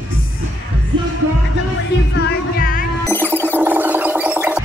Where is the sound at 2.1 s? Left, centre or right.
Left.